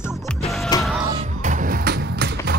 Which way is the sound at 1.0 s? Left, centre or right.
Centre.